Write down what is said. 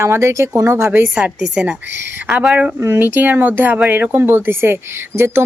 আমাদেরকে কোনোভাবেই ছাড়তিছে না। আবার মিটিংয়ের মধ্যে আবার এরকম বলতিছে যে।